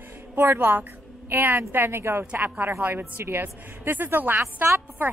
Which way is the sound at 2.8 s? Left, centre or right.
Right.